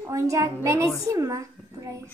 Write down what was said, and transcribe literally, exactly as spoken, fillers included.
Oyuncak ben açayım mı burayı?